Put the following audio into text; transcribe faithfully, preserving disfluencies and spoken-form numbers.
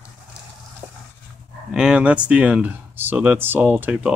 And that's the end. So that's all taped off.